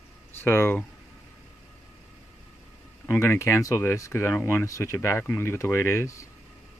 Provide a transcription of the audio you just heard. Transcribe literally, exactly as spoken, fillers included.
So I'm gonna cancel this 'cause I don't wanna switch it back. I'm gonna leave it the way it is.